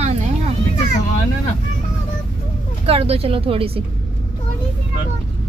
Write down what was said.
है यहाँ। पीछे सामान है ना, कर दो चलो थोड़ी सी।